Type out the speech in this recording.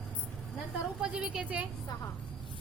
नंतर उपजीविकेचे 6.